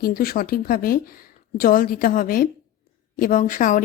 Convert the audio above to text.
কিন্তু সঠিকভাবে জল দিতে হবে এবং।